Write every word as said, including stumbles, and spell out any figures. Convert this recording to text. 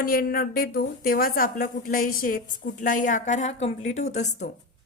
End not देतो तेव्हाच आपला कुठलाही शेप्स, कुठलाही आकार हा कंप्लीट होत असतो.